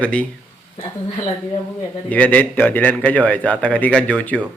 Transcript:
कधी? आता झाला दिव्या, बघूया कधी. दिव्या देत तेव्हा दिल्यान काय जेवायचं आता? कधी काय जेवची हो.